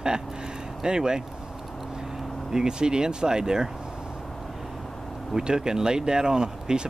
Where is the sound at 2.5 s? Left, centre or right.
Centre.